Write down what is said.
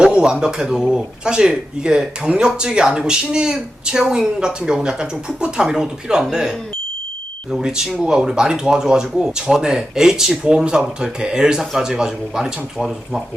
너무 완벽해도 사실 이게 경력직이 아니고 신입 채용인 같은 경우는 약간 좀 풋풋함 이런 것도 필요한데 그래서 우리 친구가 오늘 많이 도와줘가지고 전에 H 보험사부터 이렇게 L사까지 해가지고 많이 참 도와줘서 고맙고.